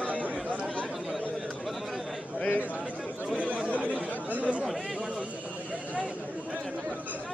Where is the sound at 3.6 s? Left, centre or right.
Right.